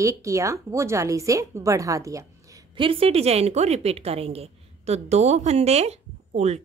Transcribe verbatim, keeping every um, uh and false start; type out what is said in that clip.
एक किया वो जाली से बढ़ा दिया। फिर से डिजाइन को रिपीट करेंगे। तो दो फंदे उल्टे।